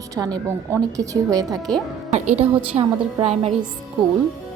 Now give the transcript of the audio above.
অনুষ্ঠান এবং অনেক কিছুই হয়ে থাকে। আর এটা হচ্ছে আমাদের প্রাইমারি স্কুল।